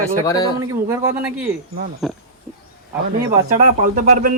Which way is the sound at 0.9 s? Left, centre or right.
Centre.